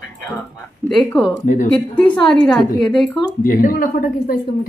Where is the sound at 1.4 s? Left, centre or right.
Left.